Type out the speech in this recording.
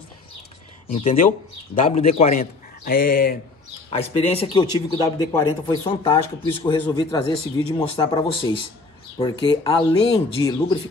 Entendeu? WD-40. A experiência que eu tive com o WD-40 foi fantástica, por isso que eu resolvi trazer esse vídeo e mostrar para vocês. Porque além de lubrificar